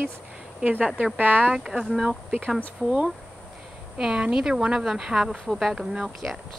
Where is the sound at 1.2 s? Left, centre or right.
Right.